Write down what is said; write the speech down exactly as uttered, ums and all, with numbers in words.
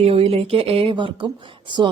വീഡിയോയിലേക്ക് ഏവർക്കും സ്വാഗതം.